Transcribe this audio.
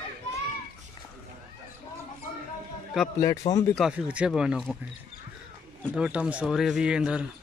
का प्लेटफॉर्म भी काफ़ी ऊंचे बना हुआ है। दो टर्म्स हो रही अभी इधर।